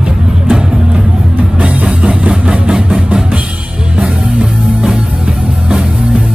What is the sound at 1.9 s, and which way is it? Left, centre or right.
Vehicle, right.